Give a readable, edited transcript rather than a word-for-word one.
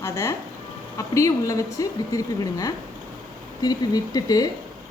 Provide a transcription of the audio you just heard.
அதை அப்படியே உள்ளே வச்சு இப்படி திருப்பி விடுங்க. திருப்பி விட்டுட்டு.